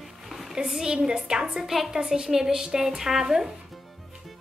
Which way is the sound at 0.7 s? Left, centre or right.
Centre.